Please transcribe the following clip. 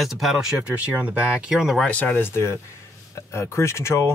Has the paddle shifters here on the back. Here on the right side is the cruise control.